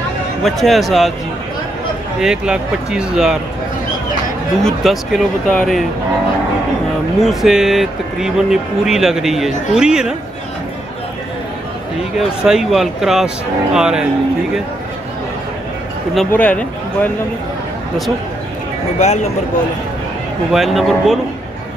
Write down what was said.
बच्चा है साथ जी, 1,25,000। दूध 10 किलो बता रहे हैं। मुंह से तकरीबन ये पूरी लग रही है, पूरी है ना? ठीक है। साहीवाल क्रॉस आ रहा है जी, ठीक है। कोई नंबर है ना, मोबाइल नंबर दसो। मोबाइल नंबर बोलो। मोबाइल नंबर बोलो।